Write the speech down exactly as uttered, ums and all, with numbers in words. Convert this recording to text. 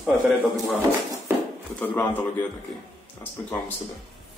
Ale tady je ta druhá. To je ta druhá antologie taky. Aspoň to mám u sebe.